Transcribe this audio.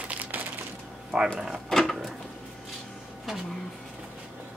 5.5 pounder. 5.5.